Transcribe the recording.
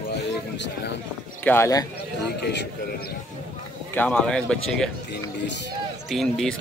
वालेकुम सलाम। क्या हाल है? ठीक है, शुक्र है। क्या मांग रहे हैं इस बच्चे के? 3.20। 3.20।